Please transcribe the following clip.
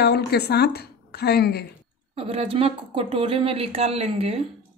चावल के साथ खाएंगे। अब राजमा को कटोरे में निकाल लेंगे।